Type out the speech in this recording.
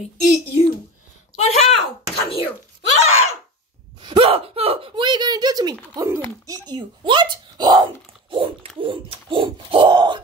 Eat you. But how? Come here. Ah! What are you gonna do to me? I'm gonna eat you. What?